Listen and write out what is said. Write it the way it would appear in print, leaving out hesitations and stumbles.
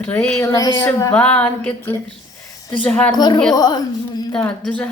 Крила, вишиванки. Дуже гарно є. Корону. Так, дуже.